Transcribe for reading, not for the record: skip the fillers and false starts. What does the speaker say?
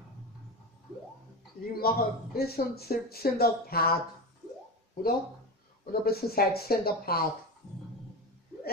Ich mache bis zum 17. Part, oder? Oder bis zum 16. Part.